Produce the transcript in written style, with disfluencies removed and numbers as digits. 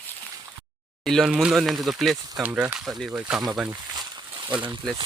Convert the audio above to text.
ಇಲ್ಲೊಂದು ಮುಂದೊಂದು ಎಂಥದ್ದು ಪ್ಲೇಸ್ ಇತ್ತಂಬ್ರ, ಅಲ್ಲಿ ಹೋಗಿ ಕಾಮ ಬನ್ನಿ. ಅಲ್ಲೊಂದು ಪ್ಲೇಸ್.